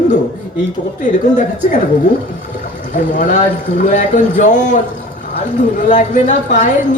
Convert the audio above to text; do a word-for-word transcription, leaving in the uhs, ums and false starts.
এই পথটা এরকম দেখাচ্ছে কেন বাবু? মহারাজ, ধুলো এখন জল, আর ধুলো লাগবে না পায়ের।